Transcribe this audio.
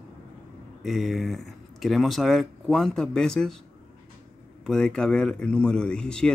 Queremos saber cuántas veces puede caber el número 17.